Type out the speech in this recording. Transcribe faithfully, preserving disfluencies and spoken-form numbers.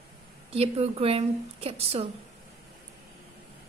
Diaphragm capsule.